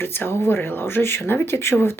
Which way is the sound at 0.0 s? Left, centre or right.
Left.